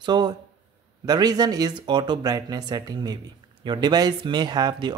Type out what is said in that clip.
So the reason is auto brightness setting. Maybe your device may have the